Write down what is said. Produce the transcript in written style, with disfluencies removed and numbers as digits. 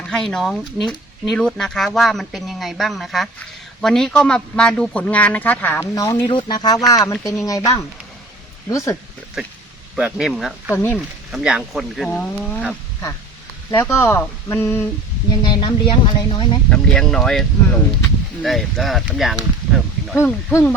ให้น้องนิรุตนะคะ ว่ามันเป็นยังไงบ้างนะคะ วันนี้ก็มาดูผลงานนะคะ ถามน้องนิรุตนะคะ ว่ามันเป็นยังไงบ้าง รู้สึก รู้สึกเปลือกนิ่มครับ ตัวนิ่ม น้ำยางข้นขึ้น อ๋อ ครับ ค่ะ แล้วก็มันยังไงน้ำเลี้ยงอะไรน้อยไหม น้ำเลี้ยงน้อยลงได้แล้วก็น้ำยางเพิ่มอีกหน่อย เพิ่ง